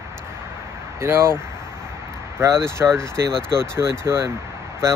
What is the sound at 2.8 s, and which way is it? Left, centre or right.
Speech, centre.